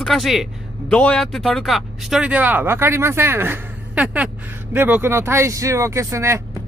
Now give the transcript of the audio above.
難しい。どうやって取るか一人ではわかりません。で、僕の体臭を消すね。